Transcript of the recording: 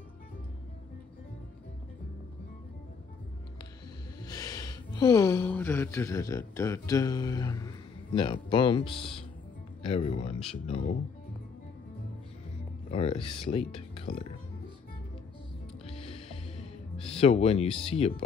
Oh, da, da, da, da, da, da. Now, bumps, everyone should know, are a slate color. So when you see a